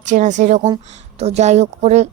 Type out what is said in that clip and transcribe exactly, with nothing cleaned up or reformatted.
না সেরকম। তো যাই হোক করে।